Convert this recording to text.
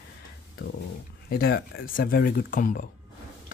তো এটা it's a very good combo.